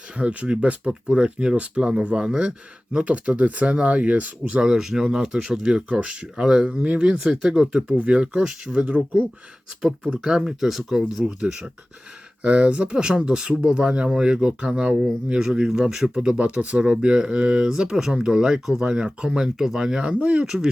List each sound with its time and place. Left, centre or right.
0.2 s speech: right
6.7 s speech: centre
20.4 s speech: centre